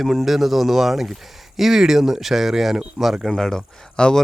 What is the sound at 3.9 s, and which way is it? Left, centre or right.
Speech, left.